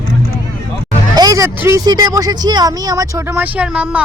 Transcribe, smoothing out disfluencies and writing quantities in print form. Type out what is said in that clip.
এই যে 3 সিটে বসেছি আমি, আমার ছোট মাসি আর মাম্মা।